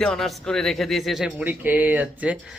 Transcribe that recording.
Honours করে রেখে দিয়েছে, সে মুড়ি খেয়ে যাচ্ছে।